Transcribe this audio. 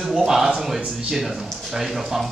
我把它称为直线的什么的一个方。